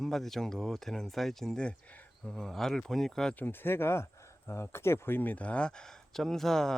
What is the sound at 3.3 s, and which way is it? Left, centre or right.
Speech, left.